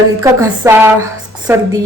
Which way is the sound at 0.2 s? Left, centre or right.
Centre.